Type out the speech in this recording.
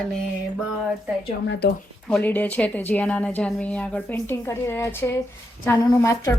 અને બધા જો હમણાં તો હોલિડે છે તે જીયાના અને જાનવી અહીંયા આગળ પેઇન્ટિંગ કરી રહ્યા છે. જાનુનું માસ્ટર.